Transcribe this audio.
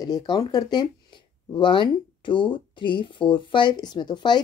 चलिए काउंट करते हैं, 1 2 3 4 5, इसमें तो 5।